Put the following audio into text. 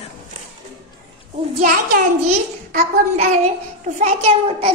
Jack and Jill up हम डाले to fetch water.